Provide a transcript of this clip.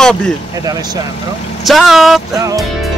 Bobby ed Alessandro. Ciao! Ciao!